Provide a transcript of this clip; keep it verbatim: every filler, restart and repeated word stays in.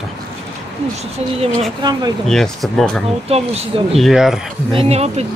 Ništa, sad idemo na tramvaj do Jeste, boga mi. Autobus i dobro. Jer Mene opet.